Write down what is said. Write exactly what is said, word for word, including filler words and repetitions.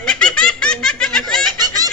也不边将的。